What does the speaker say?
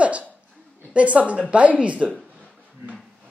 That's something that babies do.